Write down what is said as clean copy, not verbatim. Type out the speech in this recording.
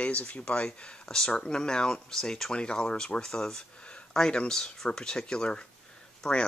If you buy a certain amount, say $20 worth of items for a particular brand.